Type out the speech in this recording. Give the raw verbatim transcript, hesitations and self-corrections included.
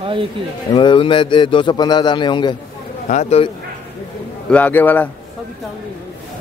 हाँ, एक ही है। उनमें दो सौ पंद्रह दाने होंगे। हाँ, तो आगे वाला।